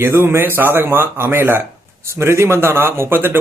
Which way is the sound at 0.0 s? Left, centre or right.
Right.